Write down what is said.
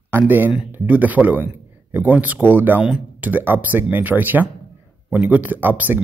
And then do the following. You're going to scroll down to the app segment right here. When you go to the app segment,